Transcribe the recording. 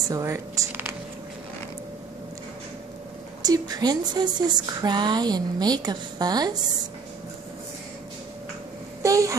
Sort. Do princesses cry and make a fuss? They